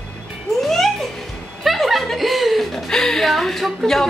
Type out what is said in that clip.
Niye? Ya ama çok kötü. Ya.